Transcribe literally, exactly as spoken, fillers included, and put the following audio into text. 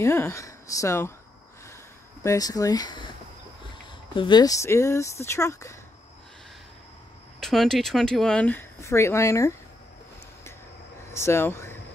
Yeah, so basically this is the truck. twenty twenty-one Freightliner. So.